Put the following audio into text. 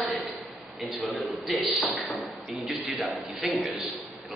It into a little disc. You can just do that with your fingers. It'll